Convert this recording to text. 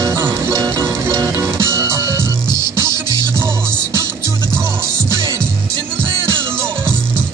Who can be the boss? Look up to the cross, spin in the land of the lost.